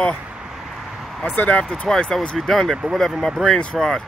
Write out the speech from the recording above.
I said after twice, that was redundant, but whatever, my brain's fried.